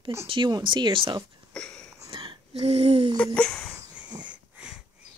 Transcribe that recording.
But you won't see yourself.